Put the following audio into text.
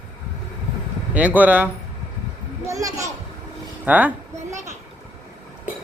ఏం కూర? ఆ?